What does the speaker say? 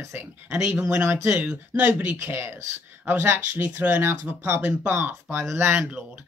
And even when I do, nobody cares. I was actually thrown out of a pub in Bath by the landlord.